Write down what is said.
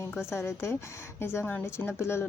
ఇంకోసారి అయితే నిజంగా అండి చిన్నపిల్లలు.